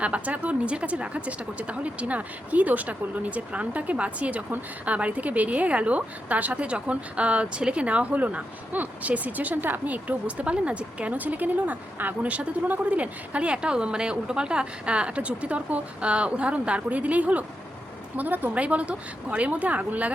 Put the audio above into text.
বাচ্চা তো নিজের কাছে রাখার চেষ্টা করছে। তাহলে টিনা কী দোষটা করলো? নিজের প্রাণটাকে বাঁচিয়ে যখন বাড়ি থেকে বেরিয়ে গেল, তার সাথে যখন ছেলেকে নেওয়া হলো না, সেই সিচুয়েশনটা আপনি একটুও বুঝতে পারলেন না যে কেন ছেলেকে নিল না? আগুনের সাথে তুলনা করে দিলেন। খালি একটা মানে উল্টোপাল্টা একটা যুক্তিতর্ক উদাহরণ দাঁড় করিয়ে দিলেই হলো। বন্ধুরা, তোমরাই বলো তো, ঘরের মধ্যে আগুন লাগা।